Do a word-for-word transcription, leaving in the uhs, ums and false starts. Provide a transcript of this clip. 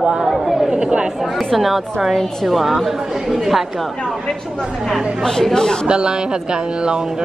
Wow. The glasses. So now it's starting to uh, pack up. The line has gotten longer.